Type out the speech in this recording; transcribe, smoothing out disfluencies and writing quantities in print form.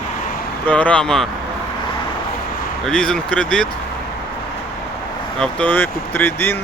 Програма лізинг кредит, автовикуп трейдин.